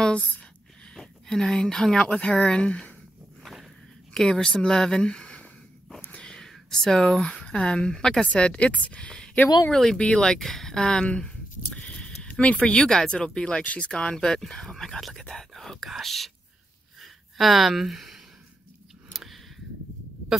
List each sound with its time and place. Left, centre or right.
0.9 s speech: centre
2.0 s speech: left
4.1 s speech: centre
6.1 s whispering: centre
6.7 s speech: centre
9.7 s speech: centre
9.9 s a sound: centre
12.5 s speech: centre
15.0 s speech: centre
17.0 s a sound: centre